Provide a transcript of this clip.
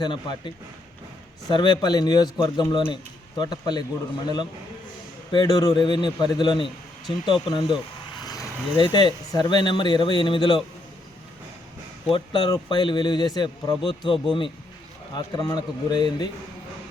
Janasena party Sarvepalli నియోజకవర్గంలోని తోటపల్లి గూడూరు మండలం Peduru revenue పరిధిలోని చింతోపునందు ఏదైతే సర్వే నెంబర్ 28లో కోట్ల రూపాయలు విలువ చేసే ప్రభుత్వ భూమి ఆక్రమణకు గురైంది.